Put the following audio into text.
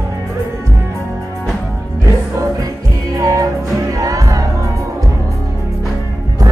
Descobri que eu te amo.